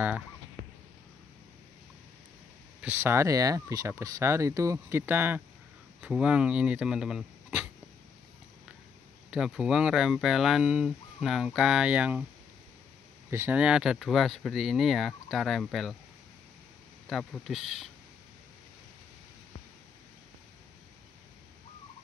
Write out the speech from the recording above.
Besar ya, bisa besar itu kita buang ini teman-teman. Kita buang rempelan nangka yang biasanya ada dua seperti ini ya, kita rempel, kita putus.